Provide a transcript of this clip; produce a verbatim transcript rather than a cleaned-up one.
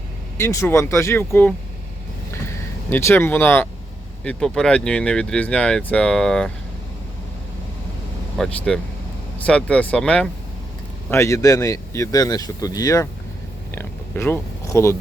Іншу вантажівку. Нічим вона від попередньої не відрізняється. Бачите, все те саме. А єдине, єдине, що тут є, я вам покажу, холодильник.